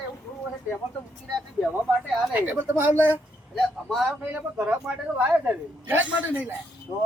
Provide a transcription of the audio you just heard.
એવું થોડું હશે, ટેબલ તો મૂકી રાખી બેહવા માટે હાલે. ટેબલ તમે હાલ લાયા? એટલે અમારું નહીં, પણ ઘર માટે તો લાયા છે. ગ્રાહક માટે નહીં લાયા. તો.